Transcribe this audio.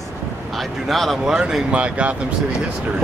I do not. I'm learning my Gotham City history.